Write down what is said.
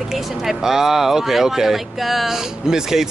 Vacation type of person. Ah, okay, so I wanna, like, go. Miss KT.